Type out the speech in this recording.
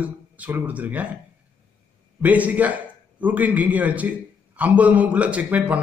சொல்லி கொடுத்துருக்கேன். பேசிக்காக ரூக்கிங் கிங்கையும் வச்சு 50 மூவ்க்குள்ளே செக்மேட் பண்ண.